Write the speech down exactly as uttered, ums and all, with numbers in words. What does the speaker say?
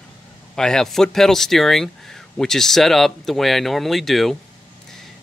I have foot pedal steering, which is set up the way I normally do.